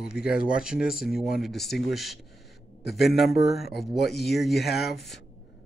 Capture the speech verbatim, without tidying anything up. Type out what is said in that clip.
If you guys watching this and you want to distinguish the V I N number of what year you have.